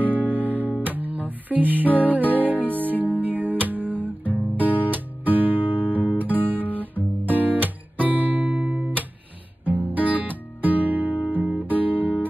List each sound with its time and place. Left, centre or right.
0.0 s music: right
6.5 s guitar: right
7.2 s music: right
10.1 s music: right
11.0 s guitar: right
11.9 s guitar: left